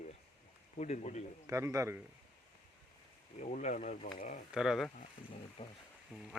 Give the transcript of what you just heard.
பூட்டி இருக்கு. திறந்தா இருக்குது. உள்ள என்ன இருப்பாங்களா? தராதா? ம்.